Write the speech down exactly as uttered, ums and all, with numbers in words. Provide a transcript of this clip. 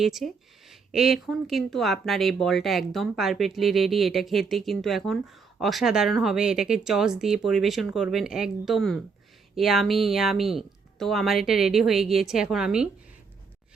গিয়েছে। এখন কিন্তু আপনার এই বলটা একদম পারফেক্টলি রেডি। এটা খেতে কিন্তু এখন অসাধারণ হবে। এটাকে চস দিয়ে পরিবেশন করবেন, একদম ইয়ামি ইয়ামি। তো আমার এটা রেডি হয়ে গিয়েছে। এখন আমি।